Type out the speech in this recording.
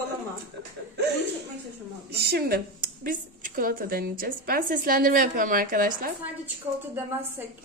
Ama. Bunu çekmeye çalışıyorum abla. Şimdi biz çikolata deneyeceğiz. Ben seslendirme yapıyorum arkadaşlar. Sadece çikolata demezsek.